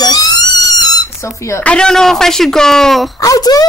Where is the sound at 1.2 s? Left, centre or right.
Left.